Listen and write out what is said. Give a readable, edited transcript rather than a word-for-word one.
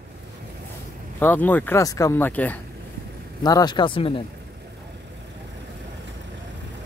Родной краска, мынакей, нарашкасы менен.